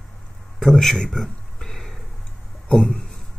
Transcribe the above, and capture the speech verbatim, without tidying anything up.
Colour Shaper on.